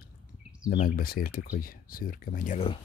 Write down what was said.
De megbeszéltük, hogy Szürke megy elöl.